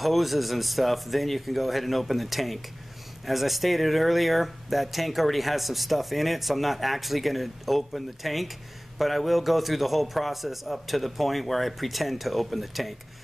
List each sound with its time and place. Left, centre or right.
0.0 s speech: centre